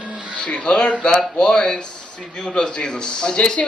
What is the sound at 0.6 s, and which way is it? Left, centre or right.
A man's voice, left.